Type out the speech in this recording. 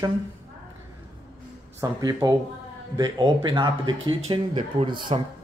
Some people, they open up the kitchen, they put some